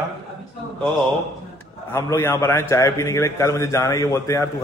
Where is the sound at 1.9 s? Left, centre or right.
Centre.